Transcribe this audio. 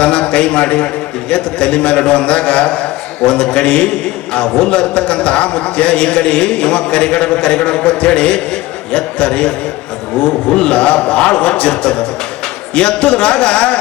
ಕೈ ಮಾಡಿ ಎತ್ತ ತಲೆ ಮೇಲೆ ಇಡು ಅಂದಾಗ ಒಂದು ಕಡಿ ಆ ಹುಲ್ಲು ಇರ್ತಕ್ಕಂಥ ಆ ಮುತ್ಯ, ಈ ಕಡೆ ಇವ ಕರಿಗಡಬ ಕರಿಗಡಬ ಅಂತ ಹೇಳಿ ಎತ್ತರಿ. ಅದು ಹುಲ್ಲ ಭಾಳ ವಜ್ಜಿರ್ತದ. ಎತ್ತದ್ರಾಗ.